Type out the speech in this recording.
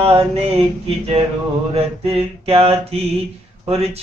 आने की जरूरत क्या थी, और।